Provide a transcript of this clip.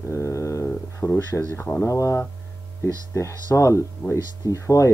فروش از خانه و استحصال و استیفای.